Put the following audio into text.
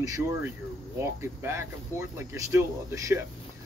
Shore, you're walking back and forth like you're still on the ship.